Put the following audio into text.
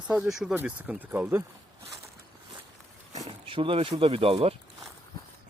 Sadece şurada bir sıkıntı kaldı. Şurada ve şurada bir dal var.